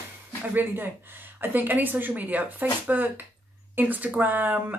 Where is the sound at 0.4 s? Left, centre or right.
Right.